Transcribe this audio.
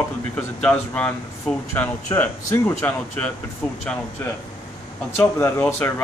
Because it does run full channel chirp, single channel chirp, but full channel chirp. On top of that, it also